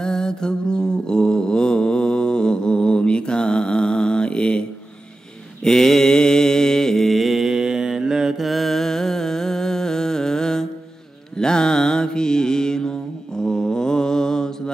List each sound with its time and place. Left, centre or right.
0.0 s mantra: left
5.6 s mantra: centre
7.2 s mantra: centre
7.5 s mantra: centre
8.4 s mantra: centre; by 14.5 s left